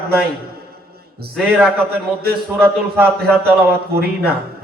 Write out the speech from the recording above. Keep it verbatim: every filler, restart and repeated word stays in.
নাই যে রাকাতের মধ্যে সূরাতুল ফাতিহা তেলাওয়াত করি না।